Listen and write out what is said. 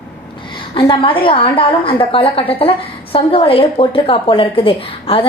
அந்த மாதிரி ஆண்டாலும் அந்த காலகட்டத்தில் சங்கு வளையல் போட்டிருக்கா போல இருக்குது.